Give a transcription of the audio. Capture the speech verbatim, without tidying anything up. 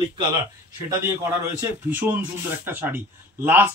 Colour সেটা দিয়ে করা রয়েছে। ভীষণ সুন্দর একটা শাড়ি। লাস্ট।